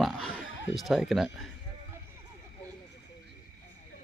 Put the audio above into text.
Who's taken it?